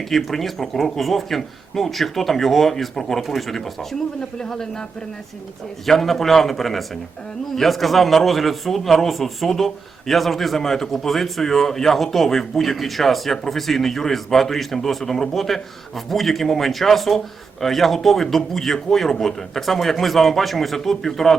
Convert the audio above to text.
Які приніс прокурор Кузовкін, ну чи хто там його із прокуратури сюди послав. Чому ви наполягали на перенесенні цієї Я не наполягав на перенесенні. Ну, Я сказав на розгляд суду, на розсуд суду. Я завжди займаю таку позицію. Я готовий в будь-який час, як професійний юрист з багаторічним досвідом роботи, в будь-який момент часу я готовий до будь-якої роботи. Так само, як ми з вами бачимося тут півтора.